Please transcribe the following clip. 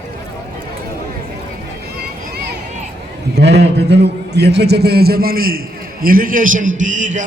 గౌరవ పెద్దలు ఎడ్ల చేత యజమాని ఇరిగేషన్ డిఈ గారు.